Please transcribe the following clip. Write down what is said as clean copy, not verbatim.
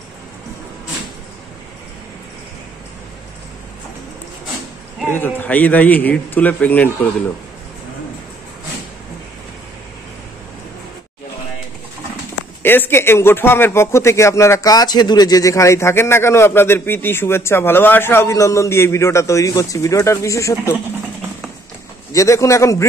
এই তো ধাইয়ে ধাইয়ে হিট তুলে প্রেগনেন্ট করে দিল। SKM goat ফার্মের পক্ষ থেকে আপনারা কাছে দূরে যে যেখানেই থাকেন না কেন আপনাদের প্রীতি, শুভেচ্ছা, ভালোবাসা, অভিনন্দন দিয়ে এই ভিডিওটা তৈরি করছি। ভিডিওটার বিশেষত্ব যে দেখুন এখন।